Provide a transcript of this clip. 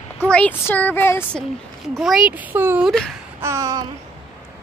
Great service and great food.